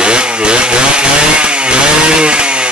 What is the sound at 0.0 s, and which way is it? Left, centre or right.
Chainsaw, right.